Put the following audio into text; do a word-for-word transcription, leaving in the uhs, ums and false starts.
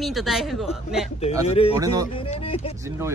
ミント大富豪ね。あと俺の人狼。